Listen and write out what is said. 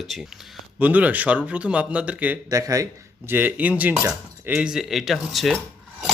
বন্ধুরা, সর্বপ্রথম আপনাদেরকে দেখাই যে ইঞ্জিনটা, এই যে এটা হচ্ছে।